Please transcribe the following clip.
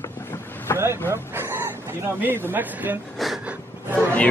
Right, bro. You know me, the Mexican.